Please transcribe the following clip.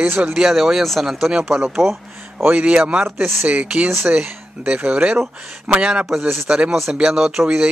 Hizo el día de hoy en San Antonio Palopó, hoy día martes 15 de febrero. Mañana pues les estaremos enviando otro video.